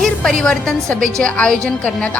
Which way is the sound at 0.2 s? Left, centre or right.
Centre.